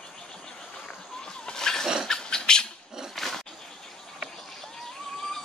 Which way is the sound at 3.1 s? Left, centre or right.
Centre.